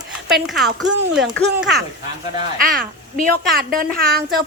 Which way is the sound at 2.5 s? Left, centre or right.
Right.